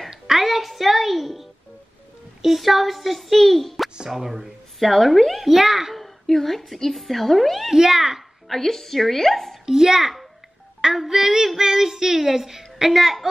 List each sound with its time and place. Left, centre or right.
0.3 s music: centre
2.4 s speech: centre
5.5 s speech: centre
5.9 s a sound: centre
6.9 s speech: centre
7.7 s speech: centre
8.5 s a woman's voice: centre
9.7 s speech: centre